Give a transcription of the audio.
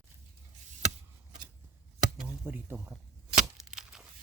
โอ้ย พอดีต้มครับ